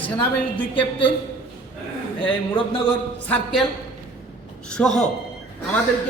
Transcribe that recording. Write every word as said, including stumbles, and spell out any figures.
সেনাবাহিনীর দুই ক্যাপ্টেন, এই মুরাদনগর সার্কেল সহ আমাদেরকে।